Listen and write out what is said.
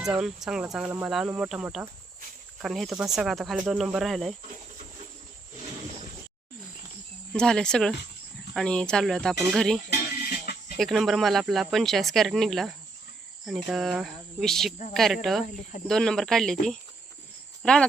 जाऊन चांगला चांगला मला आणू मोठा मोठा, कारण हे तर पण सगळं आता खाली दोन नंबर राहिलं आहे. झालं सगळं आणि चाललो आता आपण घरी. एक नंबर मला आपला 45 कॅरेट निघला आणि तर 20 कॅरेट दोन नंबर काढली ती रानात.